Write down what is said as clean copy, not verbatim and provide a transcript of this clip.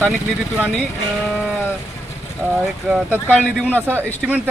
स्थानिक निधीतून आणि एक तत्काळ निधीहून असं एस्टिमेट.